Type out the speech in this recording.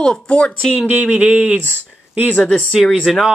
Of 14 DVDs. These are this series in all.